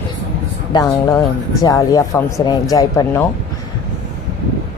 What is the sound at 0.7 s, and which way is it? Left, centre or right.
Speech, centre.